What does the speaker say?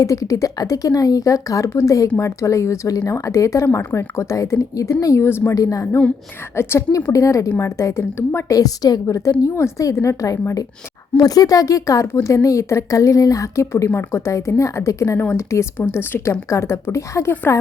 ಇದಕ್ಕಿಟ್ಟಿದ್ದೆ. ಅದಕ್ಕೆ ನಾನು ಈಗ ಖಾರ ಬೂಂದಿ ಹೇಗೆ ಮಾಡ್ತೀವಲ್ಲ ಯೂಸ್ವಲಿ ನಾವು, ಅದೇ ಥರ ಮಾಡ್ಕೊಂಡು ಇಟ್ಕೋತಾ ಇದ್ದೀನಿ. ಇದನ್ನು ಯೂಸ್ ಮಾಡಿ ನಾನು ಚಟ್ನಿ ಪುಡಿನ ರೆಡಿ ಮಾಡ್ತಾ ಇದ್ದೀನಿ. ತುಂಬ ಟೇಸ್ಟಿಯಾಗಿ ಬರುತ್ತೆ. ನೀವು ಒಂದ್ಸಲ ಇದನ್ನು ಟ್ರೈ ಮಾಡಿ. ಮೊದಲೇದಾಗಿ ಖಾರ ಬೂಂದಿಯನ್ನು ಈ ಥರ ಕಲ್ಲಿನಲ್ಲಿ ಹಾಕಿ ಪುಡಿ ಮಾಡ್ಕೋತಾ ಇದ್ದೀನಿ. ಅದಕ್ಕೆ ನಾನು 1 ಟೀ ಸ್ಪೂನ್ದಷ್ಟು ಕೆಂಪು ಖಾರದ ಪುಡಿ ಹಾಗೆ ಫ್ರೈ.